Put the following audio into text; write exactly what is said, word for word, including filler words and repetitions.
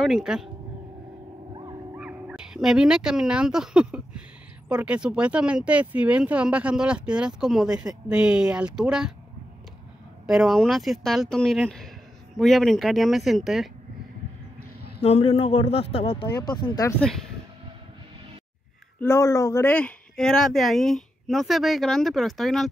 A brincar. Me vine caminando porque supuestamente, si ven, se van bajando las piedras como de, de altura. Pero aún así está alto, miren. Voy a brincar, ya me senté. No, hombre, uno gordo hasta batalla para sentarse. Lo logré, era de ahí. No se ve grande, pero está bien alto.